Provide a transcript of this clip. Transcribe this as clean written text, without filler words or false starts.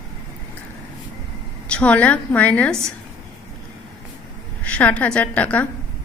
6 lakh minus 60,000 টাকা।